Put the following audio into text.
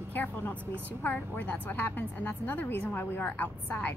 Be careful, don't squeeze too hard, or that's what happens. And that's another reason why we are outside.